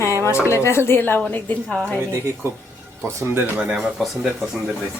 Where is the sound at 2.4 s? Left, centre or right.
Right.